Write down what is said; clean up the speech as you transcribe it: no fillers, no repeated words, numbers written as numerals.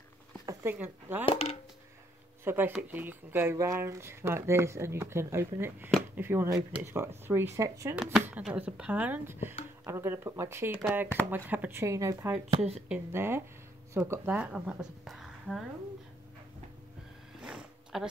A thing like that. So basically you can go round like this and you can open it. If you want to open it, it's got three sections, and that was £1. And I'm going to put my tea bags and my cappuccino pouches in there. So I've got that, and that was £1. And I